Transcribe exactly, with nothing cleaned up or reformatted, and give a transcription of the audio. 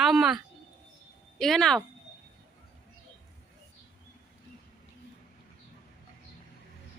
আও মা, এখানে আও।